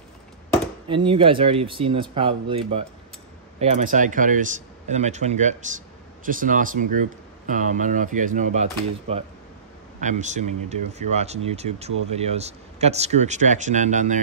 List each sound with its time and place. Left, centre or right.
0.8 s speech: centre